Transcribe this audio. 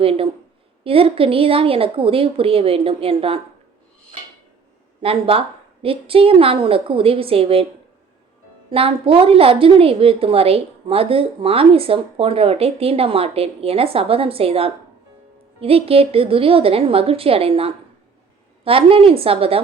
வேண்டும். இதற்கு நீதான் எனக்கு உதவி புரிய வேண்டும் என்றான். நண்பா, நிச்சயம் நான் உனக்கு உதவி செய்வேன். நான் போரில் அர்ஜுனனை வீழ்த்தும் வரை மது, மாமிசம் போன்றவற்றை தீண்ட மாட்டேன் என சபதம் செய்தான். இதை கேட்டு துரியோதனன் மகிழ்ச்சி அடைந்தான். கர்ணனின் சபதம்.